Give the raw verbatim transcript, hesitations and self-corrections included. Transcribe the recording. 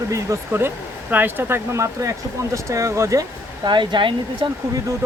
বিশ গজ করে। প্রাইসটা থাকবে মাত্র একশো পঞ্চাশ টাকা গজে। তাই যাই নিতে চান খুবই দ্রুত।